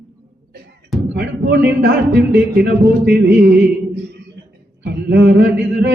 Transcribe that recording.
కడుపు నిండా తిండి తినబోతివి, కళ్ళార నిద్ర.